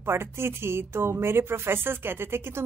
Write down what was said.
पढ़ती थी तो मेरे प्रोफेसर्स कहते थे कि तुम